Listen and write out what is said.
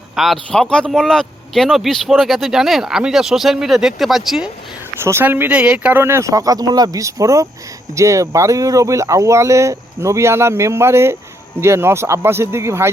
আর শওকত মোল্লা কেন বিস্ফোরক এত জানেন? আমি যা সোশ্যাল মিডিয়া দেখতে পাচ্ছি, সোশ্যাল মিডিয়া এই কারণে শওকত মোল্লা বিস্ফোরক যে 12 রবিউল আউয়ালে নবিয়ানা মেম্বারে যে আব্বাস সিদ্দিকী ভাই।